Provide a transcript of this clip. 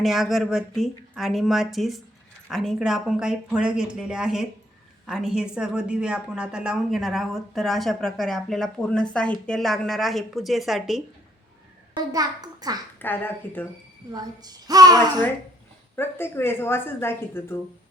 आणि अगरबत्ती आणि माचीस आणि इकडे आपण काही फळं घेतलेले आहेत आणि हे सर्व दिवे आपण आता लावून घेणार आहोत. तर अशा प्रकारे आपल्याला पूर्ण साहित्य लागणार आहे पूजेसाठी. दाखवू का? काय दाखवतो? वॉच. वॉच होय? प्रत्येक वेळेस वॉचच दाखवतो तू.